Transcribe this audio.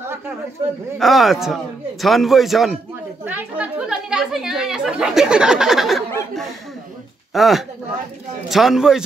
छन् बोइ छन्। छन् बोइ।